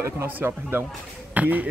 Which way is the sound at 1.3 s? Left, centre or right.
Right.